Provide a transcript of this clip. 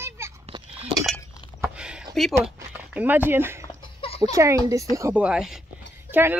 People, imagine we're carrying this little boy. Carrying the